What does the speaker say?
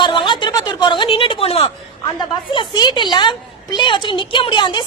வருவாங்க, திருப்பத்தூர் போறவங்க நின்னுட்டு போகணுமா. அந்த பஸ்ல சீட் இல்ல, பிள்ளைய வச்சு நிக்க முடியாது.